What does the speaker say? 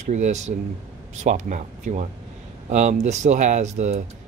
This and swap them out if you want. This still has the